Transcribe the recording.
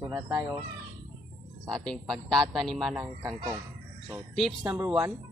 Ito na tayo sa ating pagtataniman ng kangkong. So, tips number 1.